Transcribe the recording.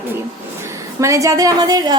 কি। মানে যাদের আমাদের।